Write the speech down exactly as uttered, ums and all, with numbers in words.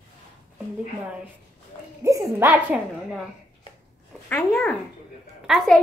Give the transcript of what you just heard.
Lick mine. This is my channel now. I know. I said.